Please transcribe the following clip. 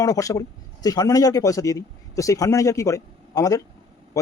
আমরা ভরসা করি, সেই ফান্ড ম্যানেজারকে পয়সা দিয়ে দিই। তো সেই ফান্ড ম্যানেজার কী করে, আমাদের।